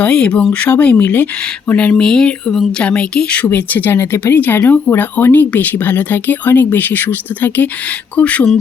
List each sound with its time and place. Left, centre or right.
0.0 s speech: left
3.9 s speech: left
4.4 s speech: left